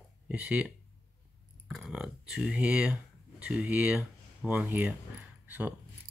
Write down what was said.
You see, 2 here, 2 here, 1 here. So.